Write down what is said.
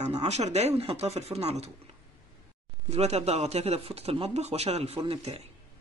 10 دقايق ونحطها في الفرن على طول. دلوقتي ابدا اغطيها كده بفوطه المطبخ واشغل الفرن بتاعي.